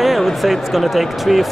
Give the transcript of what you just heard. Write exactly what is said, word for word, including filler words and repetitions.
I would say it's gonna take three.